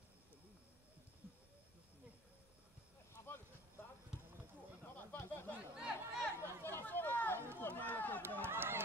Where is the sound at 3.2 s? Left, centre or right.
Left.